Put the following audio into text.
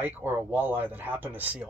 Pike or a walleye that happen to see a